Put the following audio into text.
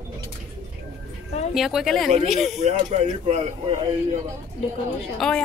Ni ya kuwekelea nini? Decoration. Oh.